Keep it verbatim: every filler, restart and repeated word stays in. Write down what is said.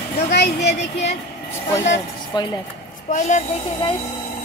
तो गाइस ये देखिए spoiler spoiler spoiler देखिए गाइस।